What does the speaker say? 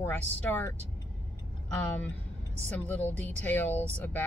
Before I start, some little details about.